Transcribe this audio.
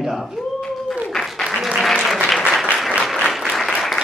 Up.